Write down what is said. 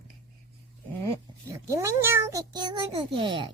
여기만 나오게 찍어주세요.